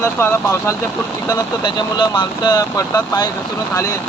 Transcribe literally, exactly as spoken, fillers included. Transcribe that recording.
असतो. आता पावसाळ्याचे फुल चिखल असतो, त्याच्यामुळं माणसं पडतात पाय घसरून खाली.